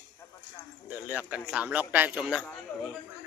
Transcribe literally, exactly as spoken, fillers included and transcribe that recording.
เดินเลือกกันสามล็อกได้ผู้ชมนะนี่